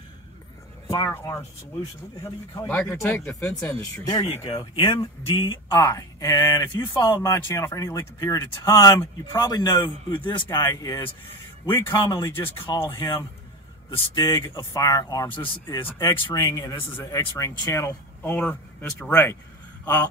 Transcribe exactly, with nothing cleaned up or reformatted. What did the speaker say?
Firearms Solutions. What the hell do you call your Microtech Defense Industries. There you go, M D I. And if you followed my channel for any length of period of time, you probably know who this guy is. We commonly just call him the Stig of firearms. This is X-Ring, and this is the X-Ring channel owner, Mister Ray. Uh,